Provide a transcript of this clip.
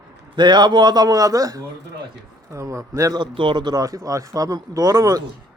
Ne ya bu adamın adı? Doğrudur Akif. Tamam. Nerede doğrudur Akif? Akif abim doğru mu?